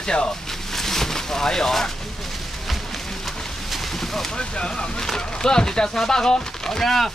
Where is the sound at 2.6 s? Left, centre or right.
Centre.